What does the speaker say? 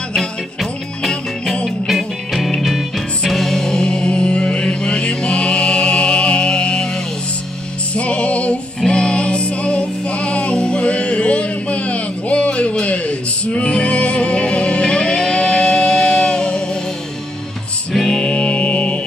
So many miles, so far, so far away. Ой, man, ой, вей. So.